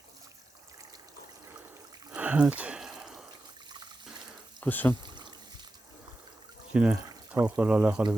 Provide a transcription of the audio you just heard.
Evet. Kışın yine tavuklarla alakalı.